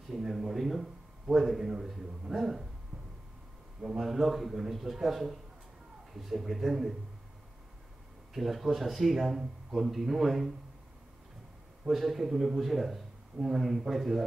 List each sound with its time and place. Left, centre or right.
0.1 s a man's voice: centre
3.8 s a man's voice: centre
8.3 s a man's voice: centre
11.9 s a man's voice: centre